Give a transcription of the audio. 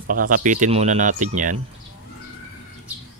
Pakakapitin muna natin yan.